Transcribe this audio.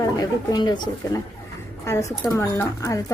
எப்படி பெயிண்ட் வச்சுருக்குன்னு அதை சுத்தம் பண்ணணும். அது.